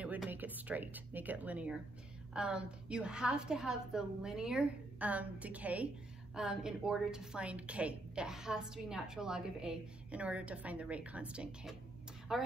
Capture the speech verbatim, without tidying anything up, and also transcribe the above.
It would make it straight, make it linear. Um, you have to have the linear um, decay um, in order to find K. It has to be natural log of A in order to find the rate constant K. All right.